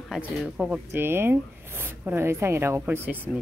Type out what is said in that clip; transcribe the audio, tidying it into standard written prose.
아주 고급진 그런 의상이라고 볼 수 있습니다.